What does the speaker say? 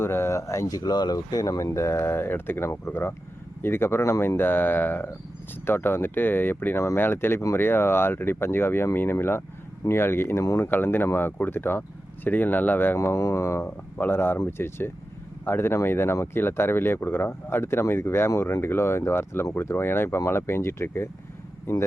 ஒரு 5 கிலோ அளவுக்கு நம்ம இந்த இடத்துக்கு நம்ம கொடுக்குறோம். இதுக்கப்புறம் நம்ம இந்த தோட்டம் வந்துட்டு எப்படி நம்ம மேலே தெளிப்பு முறையாக ஆல்ரெடி பஞ்சகாவியம், மீனமிலம், நியூஆல்கி இந்த 3 கலந்து நம்ம கொடுத்துட்டோம். செடிகள் நல்லா வேகமாகவும் வளர ஆரம்பிச்சிருச்சு. அடுத்து நம்ம இதை நம்ம கீழே தரவிலேயே கொடுக்குறோம். அடுத்து நம்ம இதுக்கு வேம ஒரு 2 கிலோ இந்த வாரத்தில் நம்ம கொடுத்துருவோம். ஏன்னா இப்போ மழை பெஞ்சிட்ருக்கு. இந்த